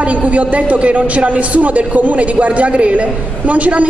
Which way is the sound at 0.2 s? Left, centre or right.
Right.